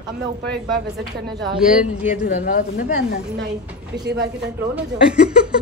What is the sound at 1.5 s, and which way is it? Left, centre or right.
Speech, centre.